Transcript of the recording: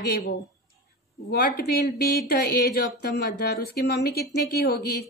आगे वो, what will be the age of the mother, उसकी मम्मी कितने की होगी?